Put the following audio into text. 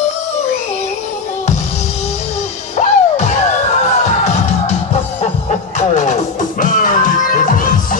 Merry Christmas.